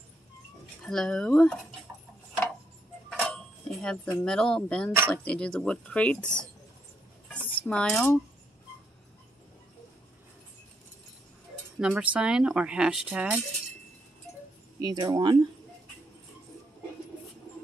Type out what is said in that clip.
Hello. They have the metal bins like they do the wood crates. Smile. Number sign or hashtag. Either one.